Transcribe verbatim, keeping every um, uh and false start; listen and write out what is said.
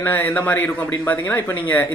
என்ன எந்த மாதிரி இருக்கும் அப்படின்னு பார்த்தீங்கன்னா, இப்போ நீங்கள்.